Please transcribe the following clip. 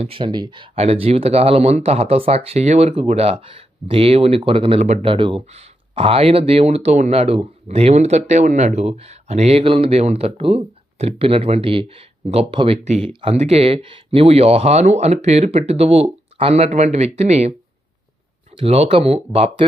గమనించండి, ఆయన జీవితకాలం అంతా హతసాక్షి అయ్యే వరకు కూడా దేవుని కొరకు నిలబడ్డాడు. ఆయన దేవునితో ఉన్నాడు, దేవుని తట్టే ఉన్నాడు, అనేకులను దేవుని తట్టు త్రిప్పినటువంటి గొప్ప వ్యక్తి. అందుకే నీవు యోహాను అని పేరు పెట్టుదువు అన్నటువంటి వ్యక్తిని లోకము.